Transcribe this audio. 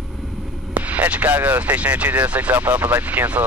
And Chicago, Stationair 206 Alpha Alpha, would like to cancel.